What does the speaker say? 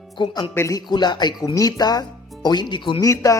Kung ang pelikula ay kumita o hindi kumita.